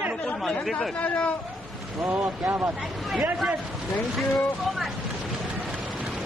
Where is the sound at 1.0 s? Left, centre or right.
Left.